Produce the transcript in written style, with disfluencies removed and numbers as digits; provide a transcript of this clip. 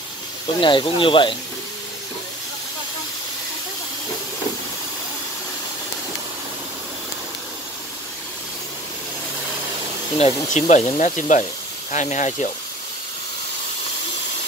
Bức này cũng như vậy. Cái này cũng 97 x mét 97, 22 triệu.